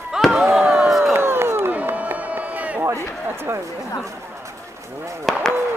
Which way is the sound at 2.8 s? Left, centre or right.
Right.